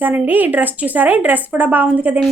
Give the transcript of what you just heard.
ఈ డ్రెస్ చూసారా, ఈ డ్రెస్ కూడా బాగుంది కదండి.